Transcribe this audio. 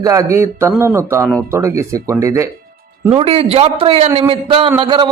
ಗಾಗಿ ತನ್ನನ್ನು ತಾನು ತೊಡಗಿಸಿಕೊಂಡಿದೆ. ನುಡಿ ಜಾತ್ರೆಯ ನಿಮಿತ್ತ ನಗರ.